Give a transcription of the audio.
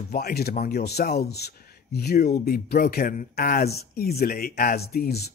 Divide it among yourselves. You'll be broken as easily as these.